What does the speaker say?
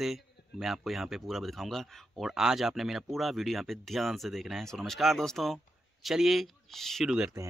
मैं आपको यहाँ पे पूरा दिखाऊंगा और आज आपने मेरा पूरा वीडियो यहाँ पे ध्यान से देखना है। सो नमस्कार दोस्तों, चलिए शुरू करते हैं।